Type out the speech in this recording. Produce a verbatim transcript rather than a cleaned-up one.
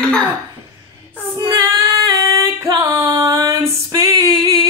Snack on speed.